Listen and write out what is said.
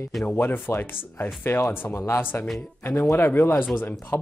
You know, what if like I fail and someone laughs at me? And then what I realized was in public,